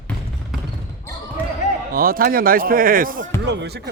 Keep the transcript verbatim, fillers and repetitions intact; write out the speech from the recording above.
아, 탄이 형 nice 패스. 블럭 의식했.